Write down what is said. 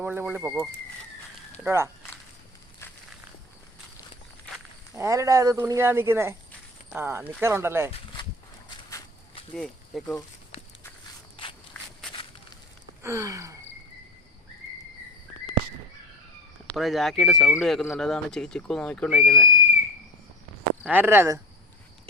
മുള്ളി മുള്ളി പൊക്കോ കേട്ടോടാ. ആരടാ ഇത് തുണിയാ നിൽക്കുന്നേ? ആ നിക്കറുണ്ടല്ലേ? ഇതേ കേക്കോ. അപ്പുറം ജാക്കിയുടെ സൗണ്ട് കേൾക്കുന്നുണ്ട്. അതാണ് ചിക്കു നോക്കിക്കൊണ്ടിരിക്കുന്നത്. ആരടാ അത്?